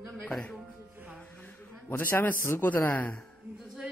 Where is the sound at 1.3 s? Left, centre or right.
Left.